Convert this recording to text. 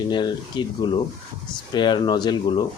মেশিনের কিটগুলো, স্প্রেয়ার নজেলগুলো।